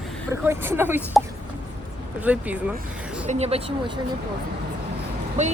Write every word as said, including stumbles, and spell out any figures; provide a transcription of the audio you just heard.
Приходьте на вечірку. Вже пізно. Да не, почему, еще не поздно.